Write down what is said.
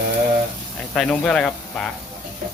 ใส่นมเพื่ออะไรครับป๋า